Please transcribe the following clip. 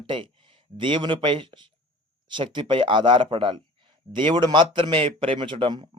అంటే దేవునిపై శక్తిపై ఆధారపడాలి. దేవుడు మాత్రమే ప్రేమించడం.